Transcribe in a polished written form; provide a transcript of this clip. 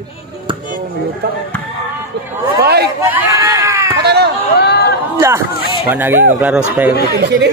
Spike! Dah. Wala lagi klaro spike.